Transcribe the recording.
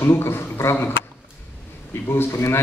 Внуков, правнуков и буду вспоминать.